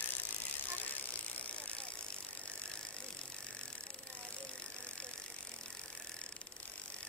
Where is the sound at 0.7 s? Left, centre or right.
Left.